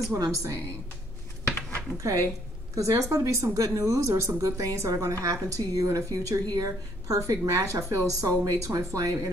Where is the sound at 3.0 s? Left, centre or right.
Right.